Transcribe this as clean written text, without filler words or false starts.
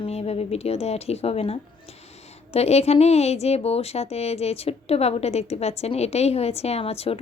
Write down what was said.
আমি এভাবে ভিডিও দেওয়া ঠিক হবে না। তো এখানে এই যে বউর সাথে যে ছোট্ট বাবুটা দেখতে পাচ্ছেন, এটাই হয়েছে আমার ছোট।